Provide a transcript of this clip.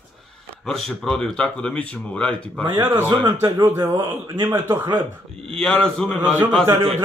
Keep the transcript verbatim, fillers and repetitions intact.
Vrše prodaju, tako da mi ćemo uraditi par Ma ja kontrole. razumem te ljude, njima je to hleb. Ja razumem, ali pazite,